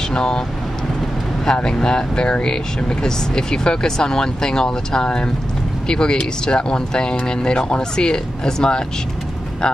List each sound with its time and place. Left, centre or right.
0.1 s speech: centre
1.4 s speech: centre